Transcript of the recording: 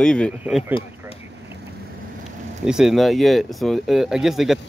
Leave it. They said not yet. So I guess they got.